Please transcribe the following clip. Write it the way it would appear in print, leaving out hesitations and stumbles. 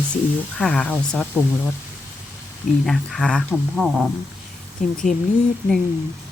ซีอิ๊วขาวซอสปรุงรส นี่นะคะหอมๆเค็มๆนิดนึง